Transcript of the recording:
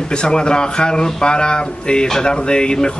Empezamos a trabajar para tratar de ir mejorando.